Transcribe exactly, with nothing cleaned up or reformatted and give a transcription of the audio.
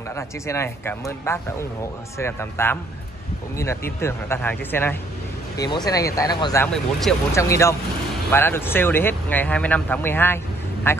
Đã đặt chiếc xe này, cảm ơn bác đã ủng hộ xe đẹp tám tám cũng như là tin tưởng đã đặt hàng chiếc xe này. Thì mẫu xe này hiện tại đang có giá mười bốn triệu bốn trăm nghìn đồng và đã được sale đến hết ngày hai mươi lăm tháng mười hai.